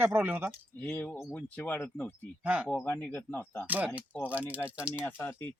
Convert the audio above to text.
काय प्रॉब्लेम होता? हे उंची वाढत नव्हती, पोगा निघत नव्हता. आणि पोगा निघायचा नाही असा ती.